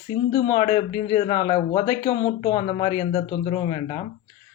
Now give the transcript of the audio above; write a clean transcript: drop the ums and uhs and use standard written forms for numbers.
சிந்து மாடு அப்படின்றதுனால உதைக்க முட்டும் அந்த மாதிரி எந்த தொந்தரவும் வேண்டாம்.